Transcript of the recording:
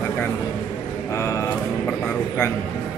Akan mempertaruhkan.